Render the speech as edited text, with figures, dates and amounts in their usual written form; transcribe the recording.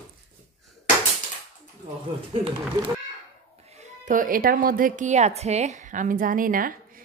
তো এটার মধ্যে কি আছে আমি জানি না।